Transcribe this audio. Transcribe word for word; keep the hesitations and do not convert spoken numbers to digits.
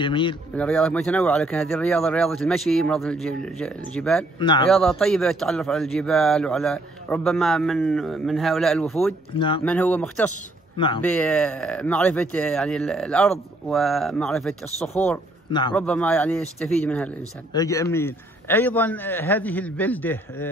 جميل. من الرياضة متنوعة، لكن هذه الرياضة رياضة المشي، رياضة الجبال. نعم. رياضة طيبة تتعرف على الجبال وعلى ربما من من هؤلاء الوفود. نعم. من هو مختص. نعم. بمعرفة يعني الأرض ومعرفة الصخور. نعم. ربما يعني يستفيد منها الإنسان. جميل. أيضا هذه البلدة.